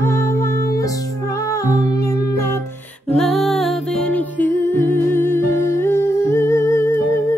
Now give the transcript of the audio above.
I was wrong in not loving you.